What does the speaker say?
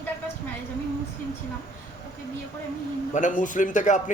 Intercaste marriage, আমি মুসলিম ছিলাম, ওকে বিয়ে করে আমি হিন্দু। মানে মুসলিম থেকে আপনি।